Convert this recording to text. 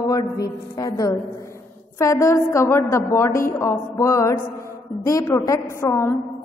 Covered with feathers. Feathers cover the body of birds. They protect from